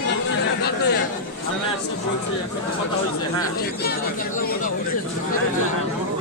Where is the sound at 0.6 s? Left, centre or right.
Left.